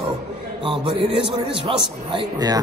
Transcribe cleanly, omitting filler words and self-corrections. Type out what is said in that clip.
But it is what it is, wrestling, right? Yeah.